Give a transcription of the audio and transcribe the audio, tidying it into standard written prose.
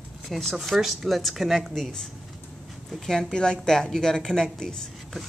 Okay, so first let's connect these. They can't be like that. You got to connect these. Put